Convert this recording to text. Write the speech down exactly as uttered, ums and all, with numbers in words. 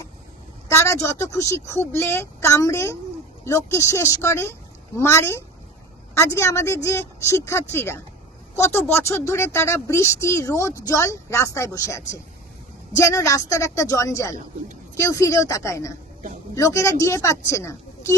তারা যত খুশি খুবলে কামড়ে লোককে শেষ করে, মারে। আজকে আমাদের যে শিক্ষার্থীরা কত বছর ধরে তারা বৃষ্টি, রোদ, জল রাস্তায় বসে আছে, যেন রাস্তার একটা জঞ্জাল, কেউ ফিরেও তাকায় না। লোকেরা ডিএ পাচ্ছে না। কি?